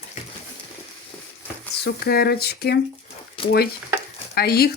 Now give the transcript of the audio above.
Цукерочки. Ой, а їх